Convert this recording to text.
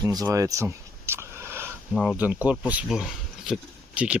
Називається на один корпус, бо це тільки.